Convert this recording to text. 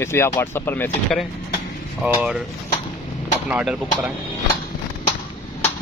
इसलिए आप व्हाट्सएप पर मैसेज करें और अपना ऑर्डर बुक कराएं।